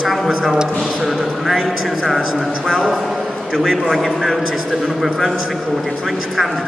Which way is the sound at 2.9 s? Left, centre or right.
Centre.